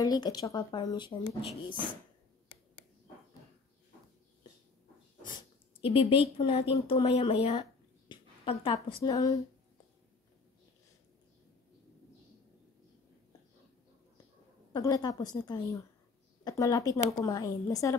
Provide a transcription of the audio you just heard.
Garlic at saka parmesan cheese. Ibe-bake po natin ito maya-maya pagtapos ng pag natapos na tayo at malapit nang kumain. Masarap.